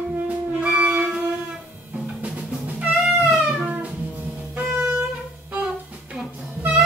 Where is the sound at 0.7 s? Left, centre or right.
Centre.